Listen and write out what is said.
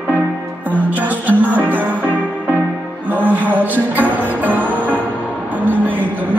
I'm just another. My heart's in calico underneath the.